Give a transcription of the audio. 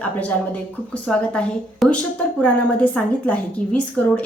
आपल्या चॅनलमध्ये खूप खूप स्वागत आहे. भविष्योत्तर पुराणामध्ये सांगितलं आहे की 20 करोड.